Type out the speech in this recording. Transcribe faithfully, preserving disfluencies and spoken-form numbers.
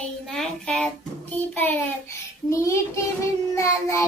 కత్తి పడవ నీటి మీద.